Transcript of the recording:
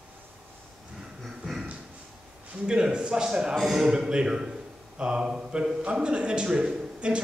I'm going to flesh that out a little bit later, but I'm going to enter